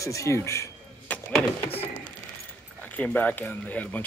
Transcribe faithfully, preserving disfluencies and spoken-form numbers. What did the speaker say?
It's huge. Anyways, I came back and they had a bunch.